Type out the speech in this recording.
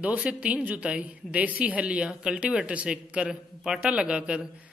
2 से 3 जुताई देसी हल या कल्टीवेटर से कर पाटा लगाकर।